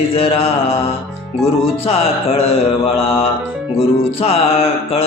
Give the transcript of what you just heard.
जरा गुरुचा कळवळा, गुरुचा.